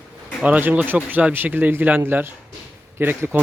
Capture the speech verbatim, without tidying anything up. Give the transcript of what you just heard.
Aracımla çok güzel bir şekilde ilgilendiler. Gerekli